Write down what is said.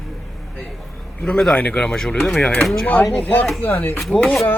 Dürüme de aynı gramaj oluyor değil mi Yahya amca? Aynı Bu farklı yani. Bu şu an.